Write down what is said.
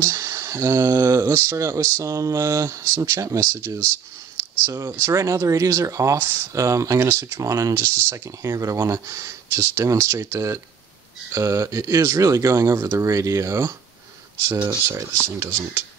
Let's start out with some chat messages. So right now the radios are off. I'm going to switch them on in just a second here, but I want to just demonstrate that it is really going over the radio. So, sorry, this thing doesn't.